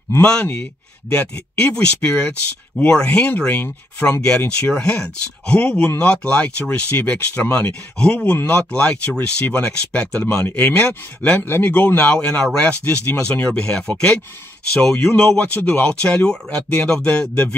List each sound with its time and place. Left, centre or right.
0.2 s speech: centre
8.0 s speech: centre
15.4 s speech: left